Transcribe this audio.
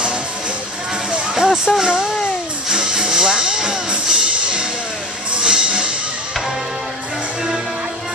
That was so nice. Wow.